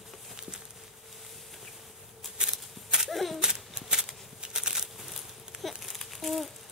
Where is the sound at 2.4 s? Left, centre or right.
Right.